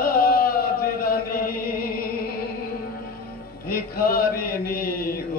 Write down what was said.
রাজরানী ভিখারিনী।